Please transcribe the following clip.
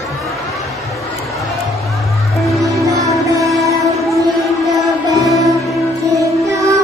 Jingle bell, jingle bell, jingle.